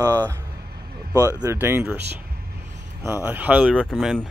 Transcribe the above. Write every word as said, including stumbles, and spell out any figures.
Uh, but they're dangerous. Uh, I highly recommend.